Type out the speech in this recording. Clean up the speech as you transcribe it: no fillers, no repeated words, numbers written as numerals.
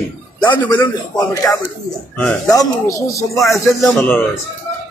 لأنه بنوا حطام الكعبة الأولى. لأنه الرسول صلى الله عليه وسلم. صلى الله عليه وسلم.